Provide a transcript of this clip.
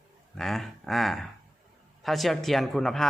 นะ ถ้าเชือกเทียนคุณภาพ